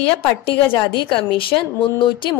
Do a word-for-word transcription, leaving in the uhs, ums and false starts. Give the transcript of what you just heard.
പട്ടികജാതി കമ്മീഷൻ മുന്നൂറ്റി.